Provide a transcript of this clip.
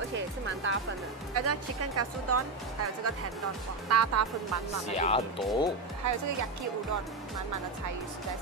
而且也是蛮大份的。还有这个 chicken katsudon，还有这个 tendon，哇，大大份满满的。虾很多。还有这个 yaki udon，满满的柴鱼，实在。